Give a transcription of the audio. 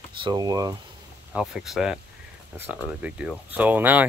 So I'll fix that. That's not really a big deal. So now I